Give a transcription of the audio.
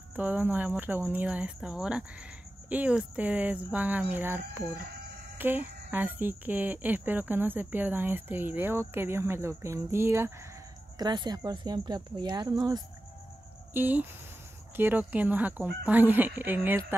Todos nos hemos reunido a esta hora y ustedes van a mirar por qué. Así que espero que no se pierdan este video, que Dios me lo bendiga. Gracias por siempre apoyarnos y quiero que nos acompañen en esta.